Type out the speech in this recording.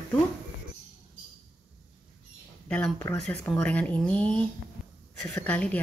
Dalam proses penggorengan ini sesekali.